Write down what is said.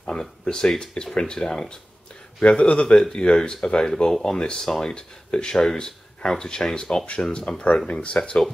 and the receipt is printed out. We have other videos available on this site that shows how to change options and programming setup.